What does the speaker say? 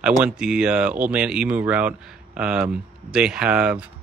I went the Old Man Emu route. They have